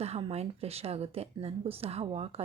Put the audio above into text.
ಸಹ mind fresh ಆಗುತ್ತೆ, ನನಗೂ ಸಹ ವಾಕ್.